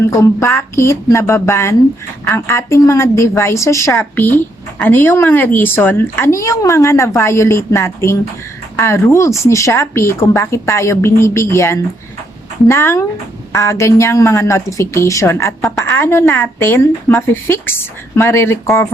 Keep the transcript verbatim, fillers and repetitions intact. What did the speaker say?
Kung bakit nababan ang ating mga device sa Shopee, ano yung mga reason, ano yung mga na-violate nating uh, rules ni Shopee kung bakit tayo binibigyan ng uh, ganyang mga notification at papaano natin mafi-fix, marirecover.